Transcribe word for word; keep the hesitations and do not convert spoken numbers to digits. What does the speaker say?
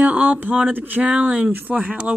They're all part of the challenge for Halloween.